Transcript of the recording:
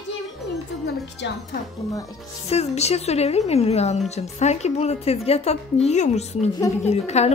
Yiyebilir miyim? Tadına bakacağım, tatlı mı ekşi mi? Siz bir şey söyleyebilir miyim Rüya Hanımcığım? Sanki burada tezgahtan yiyormuşsunuz gibi geliyor. Karnım